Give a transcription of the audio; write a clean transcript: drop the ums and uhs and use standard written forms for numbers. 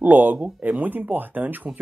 Logo, é muito importante com que